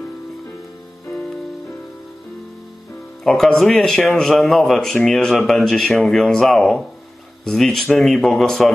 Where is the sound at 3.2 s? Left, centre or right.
Centre.